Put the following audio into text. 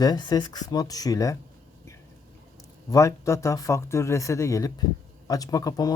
Ses kısma tuşu ile Wipe Data Factory Reset'e gelip açma kapama.